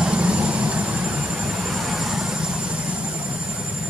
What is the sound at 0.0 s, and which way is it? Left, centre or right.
Vehicle, right.